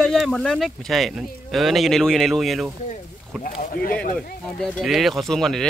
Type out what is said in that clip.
เยอะแยะหมดแล้วนิก ไม่ใช่นั่นเออนี่อยู่ในรูอยู่ในรูอยู่ในรู ขุด เยอะแยะเลย เดี๋ยวขอซูมก่อนเดี๋ยว